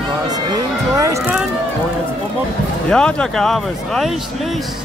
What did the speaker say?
Was zu rechnen? Ja, da gab es reichlich.